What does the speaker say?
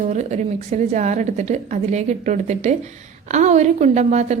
ഒരു മിക്സിയിൽ ജാറെടുത്തിട്ട് അതിലേക്ക് ഇട്ട് കൊടുത്തിട്ട് ആ ഒരു കുണ്ടൻ പാത്രത്തിൽ.